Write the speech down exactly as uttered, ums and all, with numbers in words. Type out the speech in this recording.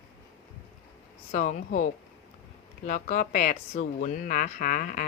สองหก แล้วก็แปดศูนย์นะคะ